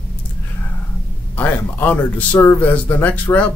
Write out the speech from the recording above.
I am honored to serve as the next rabbi.